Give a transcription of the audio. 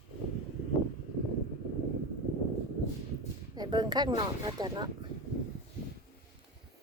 ไปเบิ่งข้างนอกเนาะจ้ะเนาะ